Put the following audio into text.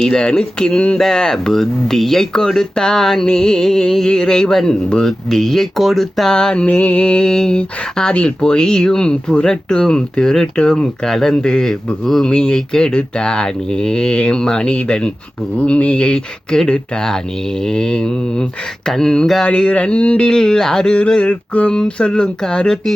மனிதனுக்கிந்த புத்தியை கொடுத்தானே இறைவன், புத்தியை கொடுத்தானே. அதில் பொய்யும் புரட்டும் திருட்டும் கலந்து பூமியை கெடுத்தானே மனிதன், பூமியை கெடுத்தானே. கண்களிரண்டில் அருளிருக்கும் சொல்லும் கருத்தி.